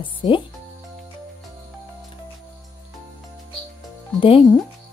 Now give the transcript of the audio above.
පස්සේ දැන්.